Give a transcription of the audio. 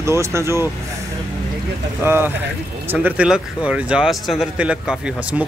दोस्त हैं जो चंद्र तिलक और इजाज चंद्र तिलक काफ़ी हंसमुख।